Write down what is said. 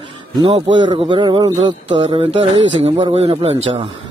No puede recuperar el balón, trata de reventar ahí, sin embargo hay una plancha.